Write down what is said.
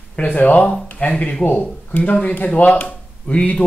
그래서요, and 그리고 긍정적인 태도와 의도.